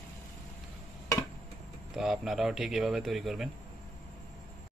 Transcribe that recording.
তো আপনারাও ঠিক এভাবে তৈরি করবেন।